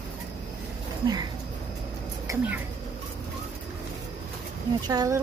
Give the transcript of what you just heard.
Come here. Come here. You wanna try a little?